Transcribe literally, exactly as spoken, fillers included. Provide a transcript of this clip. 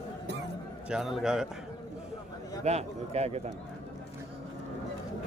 சேனலுக்காக. இதான் கேட்க தான்.